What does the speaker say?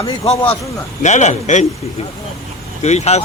আমি খাবো, আসুন না। না না, এই তুই খা।